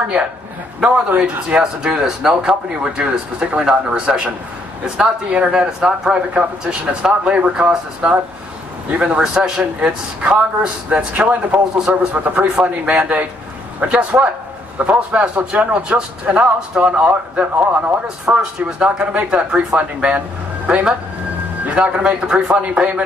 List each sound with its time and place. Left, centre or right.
0.2 s speech: centre
5.3 s speech: centre
9.2 s speech: centre
9.8 s speech: right
11.1 s speech: right
18.0 s speech: centre